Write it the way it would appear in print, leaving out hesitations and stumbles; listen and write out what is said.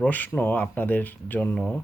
প্রশ্ন আপনাদের জন্য।